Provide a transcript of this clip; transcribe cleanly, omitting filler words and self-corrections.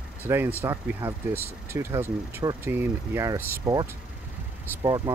Today in stock we have this 2013 Yaris Sport. Sport.